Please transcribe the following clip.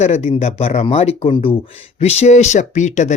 ಆದರದಿಂದ ಬರಮಾಡಿಕೊಂಡು ವಿಶೇಷ ಪೀಠದಲ್ಲಿ.